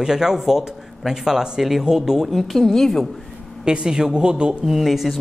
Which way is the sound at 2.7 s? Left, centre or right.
Centre.